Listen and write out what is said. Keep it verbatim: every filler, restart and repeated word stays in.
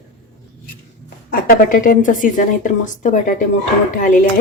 आता बटाट्यांचा सीझन आहे, तर मस्त बटाटे मोठे मोठे आलेले आहेत.